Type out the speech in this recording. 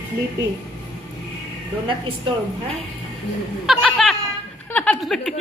Sleepy. Do not storm, ha?